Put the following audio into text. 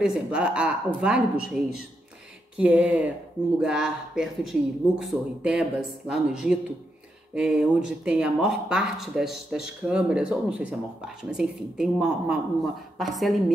Por exemplo, o Vale dos Reis, que é um lugar perto de Luxor e Tebas, lá no Egito, onde tem a maior parte das câmaras, ou não sei se é a maior parte, mas enfim, tem uma parcela